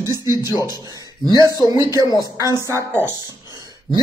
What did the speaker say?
This idiot. Nyesom Wike must answer us.